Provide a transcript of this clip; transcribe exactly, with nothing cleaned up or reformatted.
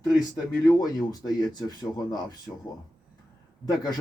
триста мільйонів, здається, всього-навсього. Да, каже,